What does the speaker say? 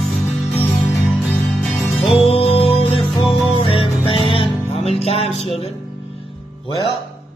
Four, they're forever banned. How many times, children? Well,